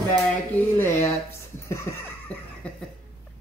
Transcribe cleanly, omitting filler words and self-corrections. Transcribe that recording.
Becky lips.